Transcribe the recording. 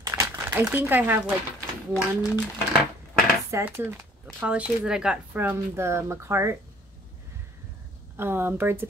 I think I have like one set of polishes that I got from the Makartt Birds of